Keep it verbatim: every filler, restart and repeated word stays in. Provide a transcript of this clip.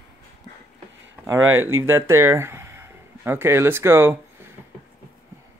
All right, leave that there. Okay, let's go.